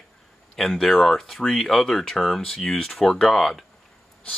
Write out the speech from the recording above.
And there are three other terms used for God.